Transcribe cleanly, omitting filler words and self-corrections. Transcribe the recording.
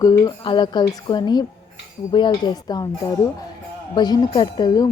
అలా కలుసుకొని ఉభయాలు చేస్తూ ఉంటారు. భజనకర్తలు.